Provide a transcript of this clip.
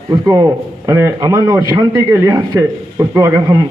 उसको यानी अमन और शांति के लिहाज से उसको अगर हम।